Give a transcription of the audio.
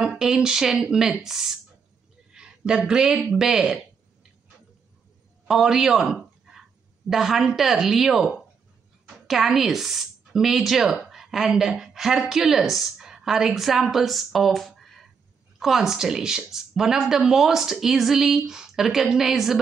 Ancient myths. The Great Bear, Orion, the Hunter, Leo, Canis Major, and Hercules are examples of constellations. One of the most easily recognizable